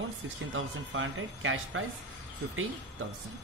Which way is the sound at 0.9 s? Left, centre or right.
Right.